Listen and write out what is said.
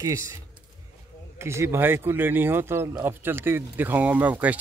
किसी भाई को लेनी हो तो अब चलते दिखाऊंगा मैं कैसे।